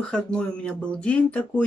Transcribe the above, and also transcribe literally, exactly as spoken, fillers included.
Выходной у меня был день такой.